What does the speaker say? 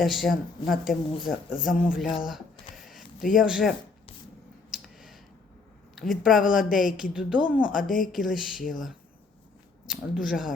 Теж я на Тему замовляла. То я вже відправила деякі додому, а деякі лишила. Дуже гарно.